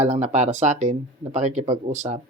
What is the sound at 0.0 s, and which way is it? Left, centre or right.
Speech, right.